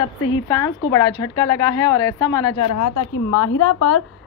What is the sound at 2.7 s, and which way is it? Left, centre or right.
A woman's voice, left.